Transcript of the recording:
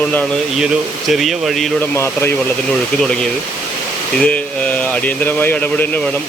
കൊണ്ടാണ് ഈ ഒരു ചെറിയ വഴിയിലൂടെ മാത്രം ഈ വെള്ളത്തിന്റെ ഒഴുക്ക് തുടങ്ങിയത്. ഇത് അടിയന്തരമായി ഇടപെടുക തന്നെ വേണം.